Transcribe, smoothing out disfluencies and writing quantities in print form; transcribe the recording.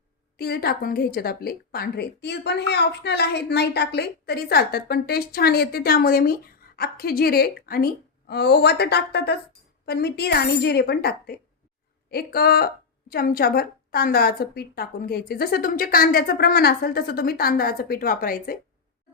तीळ टाकून घ्यायचेत आपले पांढरे तीळ पण हे ऑप्शनल आहेत, नाही टाकले तरी चालतात, पण टेस्ट छान येते. त्यामुळे मी अख्खे जिरे आणि ओवा तर टाकतातच, पण मी तीळ आणि जिरे पण टाकते. एक चमचाभर तांदळाचं पीठ टाकून घ्यायचे. जसं तुमचे कांद्याचं प्रमाण असेल तसं तुम्ही तांदळाचं पीठ वापरायचे.